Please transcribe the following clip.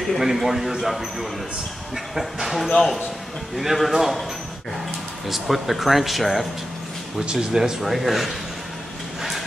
Many more years I'll be doing this. Who knows? You never know. Is put the crankshaft, which is this right here.